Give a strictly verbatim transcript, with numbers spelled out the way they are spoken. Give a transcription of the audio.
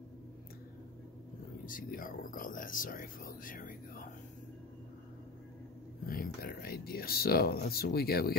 You can see the artwork on that. Sorry, folks. Here we go. I better idea. So that's what we got. We got.